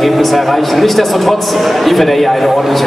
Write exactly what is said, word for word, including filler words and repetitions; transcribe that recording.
Ergebnisse erreichen. Nichtsdestotrotz liefert er hier eine ordentliche